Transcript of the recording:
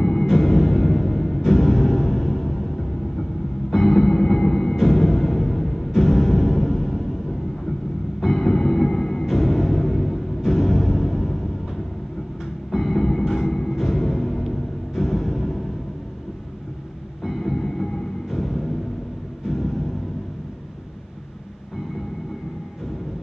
(no speech)